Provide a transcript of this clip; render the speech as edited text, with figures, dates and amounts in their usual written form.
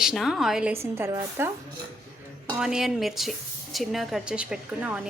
Oil వేసిన తర్వాత onion, మిర్చి చిన్నగా కట్ చేసి పెట్టుకున్న ఆనియన్.